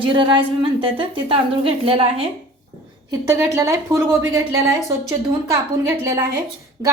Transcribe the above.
जिरं राईस बी म्हणतात, ते तांदूळ घेतलेला आहे. हित्त घेतलेला आहे, फुलगोबी घेतलेला आहे, स्वच्छ धुवून कापून घेतलेला आहे.